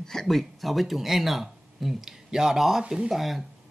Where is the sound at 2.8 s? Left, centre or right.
Centre.